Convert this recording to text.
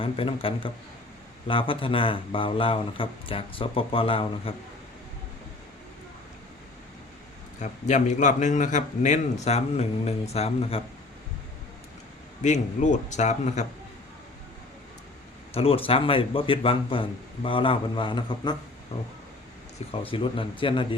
านไปน้ำกันกับ ลาวพัฒนาบ่าวลาวนะครับ จากสปปลาวนะครับ ครับย้ำอีกรอบนึงนะครับ เน้น 3113 นะครับ วิ่งลูด3นะครับ ถ้าลูด3ไว้บ่ผิดหวังเพิ่นบ่าวลาวเพิ่นว่านะครับเนาะเอา สิเข้าสิรุดนั่นเสี้ยนนาดี